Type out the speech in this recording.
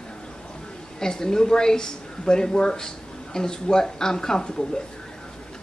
as the NuBrace, but it works and it's what I'm comfortable with.